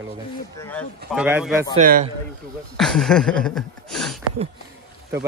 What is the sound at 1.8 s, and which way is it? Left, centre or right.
Speech, right.